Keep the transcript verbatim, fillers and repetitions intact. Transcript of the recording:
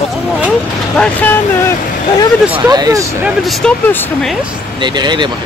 Hallo, wij gaan, uh, wij hebben de stopbus, we hebben de stopbus gemist. Nee, de reden helemaal.